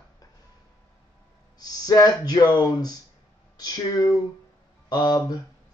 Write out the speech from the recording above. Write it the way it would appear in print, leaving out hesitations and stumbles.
Seth Jones, 2 of